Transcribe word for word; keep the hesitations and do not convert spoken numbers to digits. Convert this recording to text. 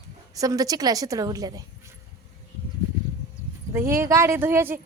समजा चिखला शितळ उडल्या ते. आता ही गाडी धुयाची.